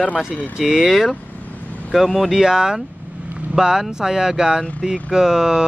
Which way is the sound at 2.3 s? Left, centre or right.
Centre.